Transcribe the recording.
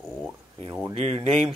You know, do name.